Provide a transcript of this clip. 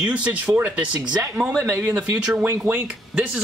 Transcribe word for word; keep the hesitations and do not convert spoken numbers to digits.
usage for it at this exact moment. Maybe in the future, wink, wink. This is